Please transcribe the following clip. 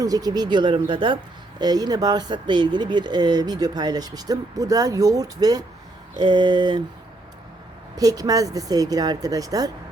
Önceki videolarımda da yine bağırsakla ilgili bir video paylaşmıştım. Bu da yoğurt ve pekmezdi sevgili arkadaşlar.